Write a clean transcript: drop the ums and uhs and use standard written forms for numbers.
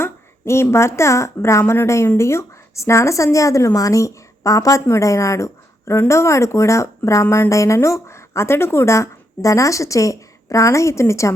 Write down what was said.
నీ భర్త బ్రాహ్మణుడై ఉండియు స్నాన సంధ్యాదులు మాని పాపాత్ముడైనాడు. రెండోవాడు కూడా బ్రాహ్మణుడైనను అతడు కూడా ధనాశచే ప్రాణహితుని.